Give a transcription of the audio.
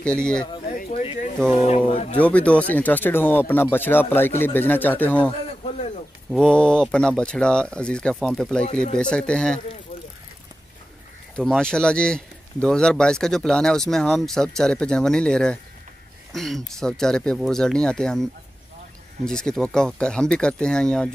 के लिए। तो जो भी दोस्त इंटरेस्टेड हो, अपना बछड़ा अप्लाई के लिए भेजना चाहते हो, वो अपना बछड़ा अजीज़ का फार्म पे अप्लाई के लिए भेज सकते हैं। तो माशाल्लाह जी 2022 का जो प्लान है उसमें हम सब चारे पे जानवर नहीं ले रहे, सब चारे पे वो रिज़ल्ट नहीं आते हम जिसकी तवक्को हम भी करते हैं या।